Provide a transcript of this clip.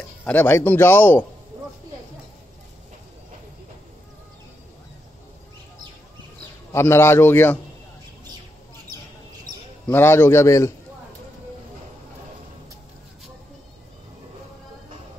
अरे भाई तुम जाओ। अब नाराज हो गया, नाराज हो गया बेल।